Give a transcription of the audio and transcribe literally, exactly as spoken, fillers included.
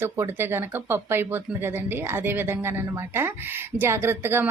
కొడితే కనుక పప్పు అయిపోతుంది కదండి, అదే విధంగానమాట. జాగ్రత్తగా.